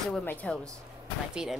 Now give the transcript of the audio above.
With my toes, my feet.